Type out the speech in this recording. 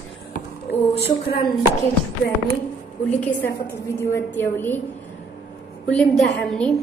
وشكرا اللي كيتبعني واللي كيصيفط الفيديوهات ديالي واللي مدعمني.